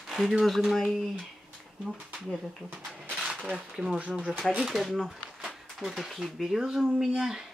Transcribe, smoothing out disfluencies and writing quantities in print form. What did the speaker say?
Березы мои. Ну, где-то тут краски можно уже ходить одну. Вот такие березы у меня.